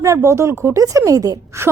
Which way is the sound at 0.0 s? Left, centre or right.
Right.